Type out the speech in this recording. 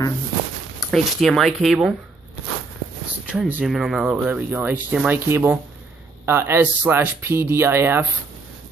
HDMI cable. Let's try and zoom in on that a little. There we go. HDMI cable. S/PDIF.